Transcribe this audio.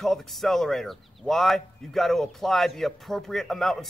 Called accelerator. Why? You've got to apply the appropriate amount of